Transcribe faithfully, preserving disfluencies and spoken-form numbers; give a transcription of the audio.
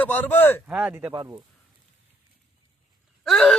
পারবে? হ্যাঁ, দিতে পারবো।